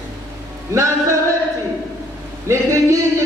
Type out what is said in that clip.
Nazareti ni kijiji.